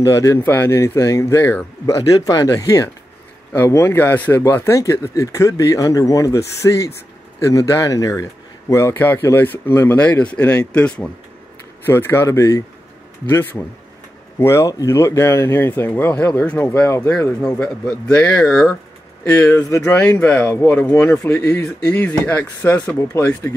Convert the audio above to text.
I didn't find anything there, but I did find a hint. One guy said, well, I think it could be under one of the seats in the dining area. Well, calculus eliminatus, it ain't this one. So it's got to be this one. Well, you look down in here and you think, well, hell, there's no valve there, there's no valve, but there is the drain valve. What a wonderfully easy, accessible place to